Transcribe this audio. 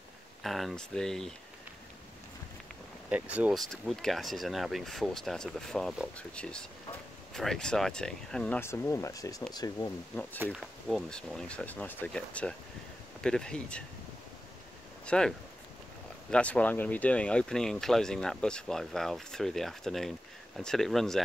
And the exhaust wood gases are now being forced out of the firebox, which is very exciting and nice and warm actually. It's not too warm this morning, so it's nice to get a bit of heat. So that's what I'm going to be doing, opening and closing that butterfly valve through the afternoon until it runs out.